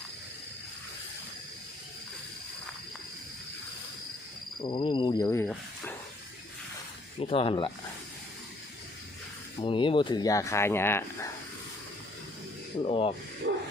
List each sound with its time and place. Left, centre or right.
4.6 s cricket: centre
7.2 s cricket: left
9.6 s speech: left
12.8 s cricket: left